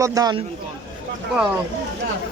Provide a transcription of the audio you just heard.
ধান।